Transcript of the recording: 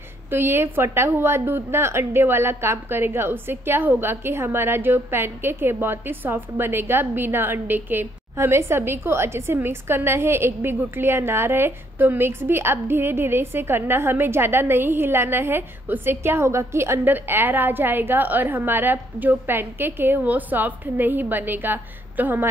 तो ये फटा हुआ दूध ना अंडे वाला काम करेगा। उससे क्या होगा कि हमारा जो पैनकेक है बहुत ही सॉफ्ट बनेगा बिना अंडे के। हमें सभी को अच्छे से मिक्स करना है, एक भी गुठलियाँ ना रहे। तो मिक्स भी आप धीरे धीरे से करना, हमें ज़्यादा नहीं हिलाना है। उससे क्या होगा कि अंदर एयर आ जाएगा और हमारा जो पैनकेक है वो सॉफ्ट नहीं बनेगा। तो हमारा।